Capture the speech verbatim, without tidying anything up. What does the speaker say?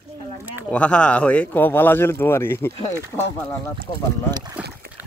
Wow, এই কপাল আসলে তোমারই। কপাল আলাদা কপাল নয়।